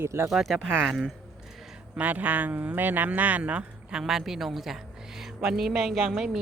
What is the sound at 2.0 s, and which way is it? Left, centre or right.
Speech, right.